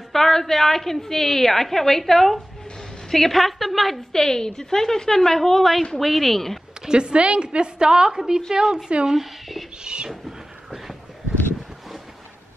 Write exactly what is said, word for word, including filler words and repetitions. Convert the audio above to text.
As far as the eye can see. I can't wait though to get past the mud stage. It's like I spend my whole life waiting. Just think, this stall could be filled soon.